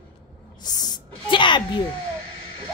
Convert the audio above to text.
Stab you!